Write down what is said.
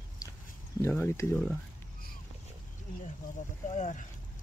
जगह कितनी जोरदार है। बाबा बता यार।